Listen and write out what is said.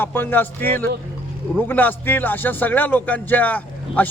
अपंग असतील, रुग्ण असतील, अशा सगळ्या लोकांच्या.